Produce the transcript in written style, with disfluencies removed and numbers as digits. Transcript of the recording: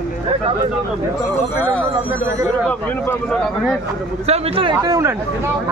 Same ఇక్కడే ఉండండి.